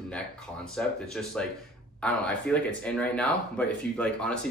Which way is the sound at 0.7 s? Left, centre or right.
Centre.